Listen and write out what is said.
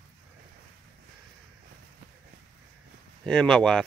And my wife.